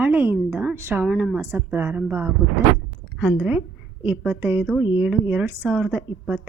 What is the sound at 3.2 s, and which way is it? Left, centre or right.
A woman's voice, centre.